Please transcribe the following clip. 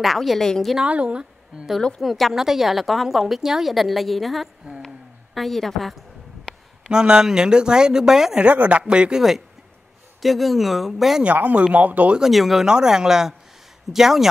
Đảo về liền với nó luôn á. Từ lúc chăm nó tới giờ là con không còn biết nhớ gia đình là gì nữa hết. A Di Đà Phật. Nó nên những đứa thấy đứa bé này rất là đặc biệt quý vị. Chứ cái người bé nhỏ 11 tuổi, có nhiều người nói rằng là cháu nhỏ.